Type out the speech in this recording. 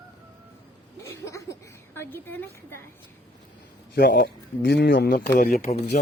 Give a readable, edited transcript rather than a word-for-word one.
O gidene kadar. Ya bilmiyorum ne kadar yapabileceğim.